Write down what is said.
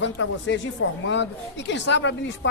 Para vocês, informando, e quem sabe abrindo espaço.